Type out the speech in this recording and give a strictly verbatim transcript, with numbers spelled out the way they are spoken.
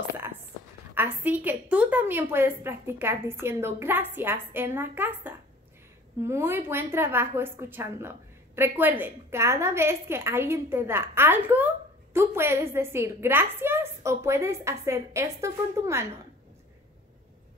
Así que tú también puedes practicar diciendo gracias en la casa. Muy buen trabajo escuchando. Recuerden, cada vez que alguien te da algo, tú puedes decir gracias o puedes hacer esto con tu mano.